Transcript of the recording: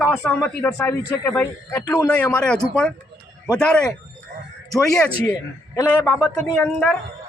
અસહમતિ દર્શાવી છે કે ભાઈ, એટલું નહીં, અમારે હજુ પણ વધારે જોઈએ છીએ. એટલે એ બાબતની અંદર.